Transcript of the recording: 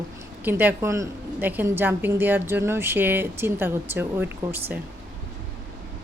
কিন্তু এখন দেখেন জাম্পিং দেওয়ার জন্য সে চিন্তা করছে, ওয়েট করছে।